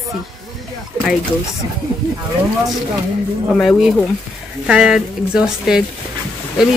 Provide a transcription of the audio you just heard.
See how it goes. On my way home, tired, exhausted. Maybe.